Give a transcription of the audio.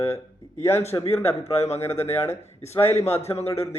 Ian ഷമീറിന്റെ അഭിപ്രായം അങ്ങനെ തന്നെയാണ്. ഇസ്രായേലി മാധ്യമങ്ങളുടെ ഒരു